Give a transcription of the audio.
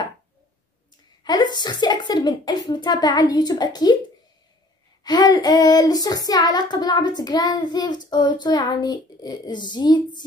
هل لدى الشخصية أكثر من 1000 متابع على اليوتيوب؟ أكيد. هل للشخصية علاقة بلعبة Grand Theft Auto، يعني؟